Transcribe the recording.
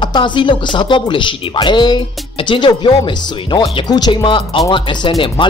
အသာစီးလောက်ကစားသွားဖို့လည်းရှိနေပါတယ်။အချင်းချုပ်ပြောမယ်ဆိုရင်တော့ယခုချိန်မှာအောင်လအန်ဆန်းနဲ့မာ